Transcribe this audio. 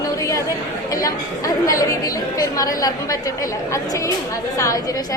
ചെയ്യാതെ എല്ലാം അത് നല്ല രീതിയിൽ പെരുമാറാൻ എല്ലാവർക്കും പറ്റത്തില്ല. അത് ചെയ്യും, അത് സാഹചര്യവശാൽ.